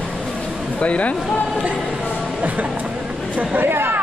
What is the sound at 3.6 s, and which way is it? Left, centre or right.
Speech, right.